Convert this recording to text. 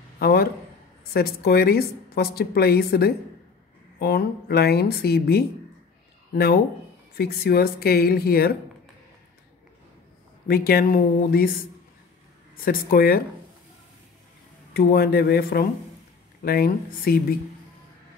Our set square is first placed on line CB. Now fix your scale here. We can move this set square to and away from line CB.